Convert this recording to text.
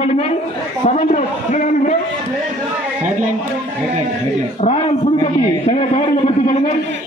Royal Pudupatti தங்களை தயாரிப்படுத்திக் கொள்ளுங்கள்.